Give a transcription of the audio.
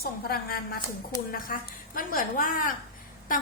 ส่งพลังงานมาถึงคุณนะคะ มันเหมือนว่าต่าง